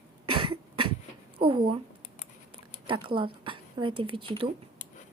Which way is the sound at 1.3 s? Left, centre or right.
Centre.